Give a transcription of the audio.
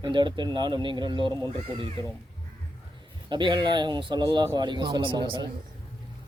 இந்த இடத்தில் நானும் நீங்கள் எல்லோரும் ஒன்று கூடியிருக்கிறோம். நபிகள் நாயகம் ஸல்லல்லாஹு அலைஹி வஸல்லம் அவர்கள்.